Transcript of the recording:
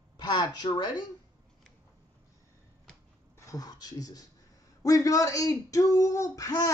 Pacioretty. Oh, Jesus. We've got a dual patch.